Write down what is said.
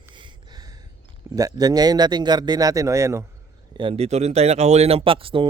Diyan ngayon natin garden natin, oh, ayan oh. Yan, dito rin tayo nakahuli ng pax nung